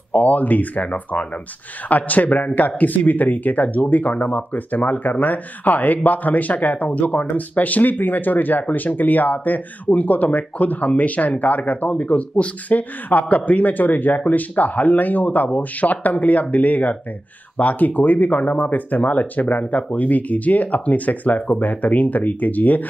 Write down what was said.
All these kind of condoms. अच्छे brand का किसी भी तरीके का जो भी कॉन्डम आपको इस्तेमाल करना है। हाँ, एक बात हमेशा कहता हूं, जो condom specially premature ejaculation के लिए आते हैं उनको तो मैं खुद हमेशा इनकार करता हूं, because उससे आपका प्रीमेच्योर इजैकुलेशन का हल नहीं होता, वो शॉर्ट टर्म के लिए आप डिले करते हैं। बाकी कोई भी कॉन्डम आप इस्तेमाल अच्छे ब्रांड का कोई भी कीजिए, अपनी सेक्स लाइफ को बेहतरीन तरीके जिए।